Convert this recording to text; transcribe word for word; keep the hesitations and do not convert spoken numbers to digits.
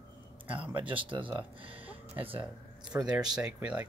Um, but just as a, as a, for their sake, we like.